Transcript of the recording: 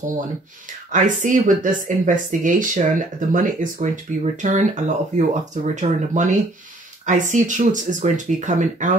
On. I see with this investigation, the money is going to be returned. A lot of you have to return the money. I see truths is going to be coming out.